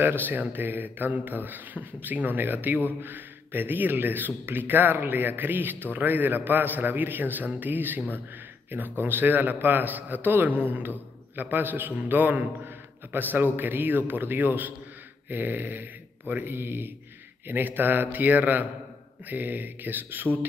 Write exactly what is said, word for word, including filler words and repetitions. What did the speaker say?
Ante tantos signos negativos, pedirle, suplicarle a Cristo, Rey de la Paz, a la Virgen Santísima, que nos conceda la paz a todo el mundo. La paz es un don, la paz es algo querido por Dios, eh, por, y en esta tierra eh, que es su